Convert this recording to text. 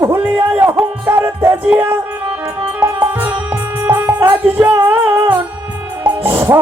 ভুলিয়া অহংকার তেজিয়া একজন।